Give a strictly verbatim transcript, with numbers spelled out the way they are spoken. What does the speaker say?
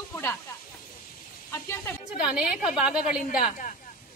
ಕೂಡ ಅತ್ಯಂತ ಅನೇಕ ಭಾಗಗಳಿಂದ.